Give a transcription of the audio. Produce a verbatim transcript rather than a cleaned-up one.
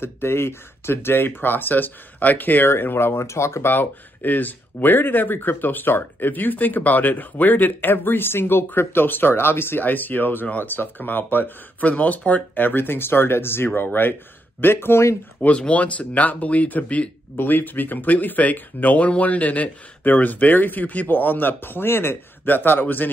The day-to-day process. I care, and what I want to talk about is, where did every crypto start? If you think about it, where did every single crypto start? Obviously, I C Os and all that stuff come out, but for the most part, everything started at zero, right? Bitcoin was once not believed to be believed to be completely fake. No one wanted in it. There was very few people on the planet that thought it was any